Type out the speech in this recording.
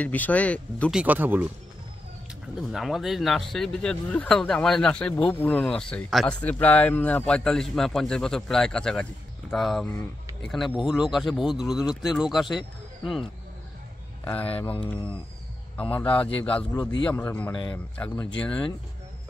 বিষয়ে দুটি কথা বলুন। দেখুন, আমাদের নার্সারির ভিতরে দুটো কথা, আমাদের নার্সারি বহু পুরনো নার্সারি, আজ থেকে প্রায় 45-50 বছর প্রায় কাছাকাছি। তা এখানে বহু লোক আসে, বহু দূর দূরত্বের লোক আসে। এবং আমরা যে গাছগুলো দিই আমরা মানে একদম জেনুইন।